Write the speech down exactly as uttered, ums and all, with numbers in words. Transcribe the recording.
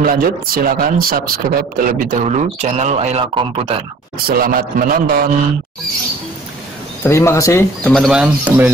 Lanjut, silakan subscribe terlebih dahulu channel Ayla Komputer. Selamat menonton. Terima kasih teman-teman, kembali.